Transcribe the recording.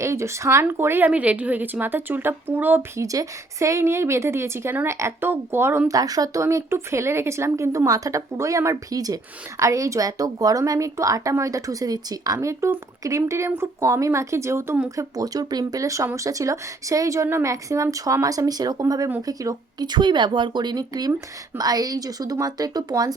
এই যে স্নান করেই আমি রেডি হয়ে গেছি, মাথার চুলটা পুরো ভিজে সেই নিয়েই বেঁধে দিয়েছি, কেননা এত গরম, তার সত্ত্বেও আমি একটু ফেলে রেখেছিলাম, কিন্তু মাথাটা পুরোই আমার ভিজে। আর এই যে এত গরমে আমি একটু আটা ময়দা ঠুসে দিচ্ছি। আমি একটু ক্রিম টিরিম খুব কমই মাখি, যেহেতু মুখে প্রচুর পিম্পলের সমস্যা ছিল, সেই জন্য ম্যাক্সিমাম 6 মাস আমি সেরকমভাবে মুখে কিছুই ব্যবহার করিনি ক্রিম। আর এই যে শুধুমাত্র একটু পন্ডস।